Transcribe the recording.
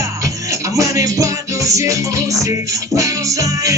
А мені байдужі усі.